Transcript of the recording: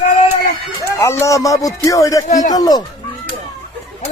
আল্লাহ মাহবুদ, কি ওইটা কি করলো?